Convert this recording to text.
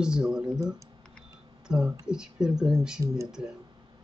Сделали, да? Так, и теперь говорим симметрия.